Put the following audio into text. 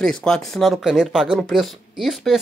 3 4, ensinado Canedo, pagando preço especial.